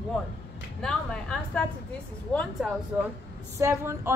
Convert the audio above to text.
1. Now my answer to this is 1,700.